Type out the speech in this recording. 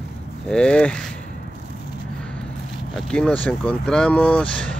Aquí nos encontramos.